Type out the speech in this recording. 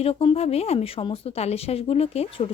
এরকমভাবে আমি সমস্ত তালের শাঁসগুলোকে ছোট